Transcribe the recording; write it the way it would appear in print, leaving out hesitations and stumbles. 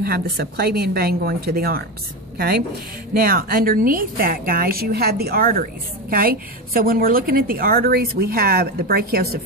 Have the subclavian vein going to the arms, okay? Now, underneath that, guys, you have the arteries, okay? So when we're looking at the arteries, we have the brachiocephalic.